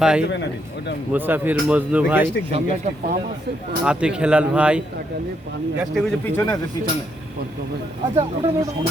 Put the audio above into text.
ভাই, মুসাফির মজনু ভাই, আতিক হেলাল ভাই। পিছনে আছে, পিছনে। আচ্ছা।